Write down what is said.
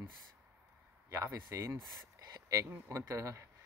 Ja, wir sehen es eng unter